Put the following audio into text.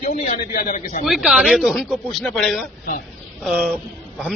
क्यों नहीं आने दिया जा रहा किसानों को? कोई कारण? ये तो उनको पूछना पड़ेगा। हम।